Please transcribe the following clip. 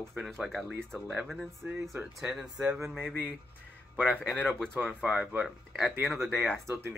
Finish like at least 11-6 or 10-7 maybe. But I've ended up with 12-5. But at the end of the day, I still think